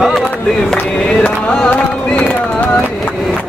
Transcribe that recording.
अवध में राम आए।